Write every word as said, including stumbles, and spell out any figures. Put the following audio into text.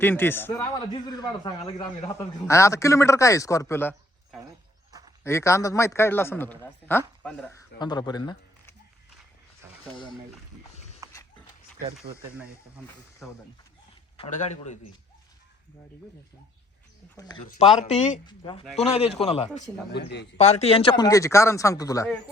तीन तीस. सर, आम्हाला जेजुरीत भाडं सांगा, लगेच आम्ही राहतात घेऊन. आणि आता किलोमीटर काय आहे स्कॉर्पिओला? एक अंदाज माहित काढला असेल ना तू? हा, पंधरा. पंधरा पर्यंत ना? चौदा नाही, स्कॉर्पिओ तर नाही, पंधरा चौदा. गाडी कुठे तुझी? पार्टी तू नाही द्यायची कोणाला, पार्टी यांच्याकडून घ्यायची. कारण सांगतो तुला.